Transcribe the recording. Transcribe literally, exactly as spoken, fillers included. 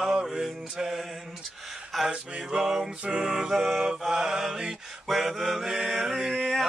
Our intent as we roam through the valley where the lily.